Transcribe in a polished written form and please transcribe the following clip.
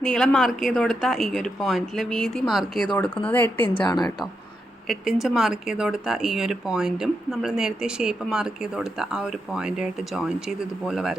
നീളം മാർക്ക് ചെയ്ത് കൊടുത്ത ഈ ഒരു പോയിന്റിൽ വീതി മാർക്ക് ചെയ്ത് കൊടുക്കുന്നത് 8 ഇഞ്ചാണ് കേട്ടോ. 8 ഇഞ്ച് മാർക്ക് ചെയ്ത് കൊടുത്ത ഈ ഒരു പോയിന്റും നമ്മൾ നേരത്തെ ഷേപ്പ് മാർക്ക് ചെയ്ത് കൊടുത്ത ആ ഒരു പോയിന്റായിട്ട് ജോയിൻ ചെയ്ത് ഇതുപോലെ.